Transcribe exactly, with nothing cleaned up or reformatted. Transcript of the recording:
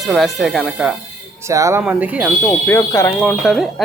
వేస్తే కనుక చాలా మందికి ఎంతో ఉపయోగకరంగా ఉంటుంది.